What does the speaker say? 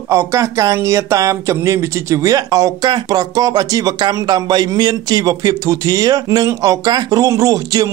ឱកាសការងារតាមជំនាញវិជ្ជាជីវៈ ឱកាសប្រកបអាជីវកម្មដើម្បីមានជីវភាពធូរធារ និងឱកាសរួមរស់ជា